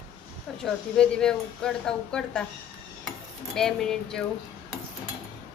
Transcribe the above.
તો જો, ધીમે ધીમે ઉકળતા ઉકળતા 2 મિનિટ જેવું.